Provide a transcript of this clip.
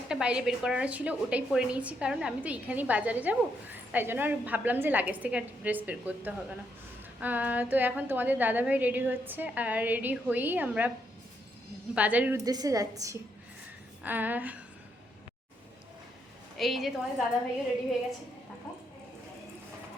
একটা বাইরে বের করানো ছিল, ওটাই পরে নিয়েছি, কারণ আমি তো এখানেই বাজারে যাব, তাই জন্য আর ভাবলাম যে লাগেজ থেকে আর ড্রেস বের করতে হবে না। তো এখন তোমাদের দাদাভাই রেডি হচ্ছে, আর রেডি হয়েই আমরা বাজারের উদ্দেশ্যে যাচ্ছি। এই যে তোমাদের দাদাভাইও রেডি হয়ে গেছে, টাকা।